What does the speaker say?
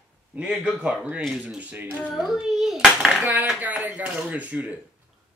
We need a good car. We're going to use a Mercedes. Oh, yeah. I got it, I got it, I got it. We're going to shoot it.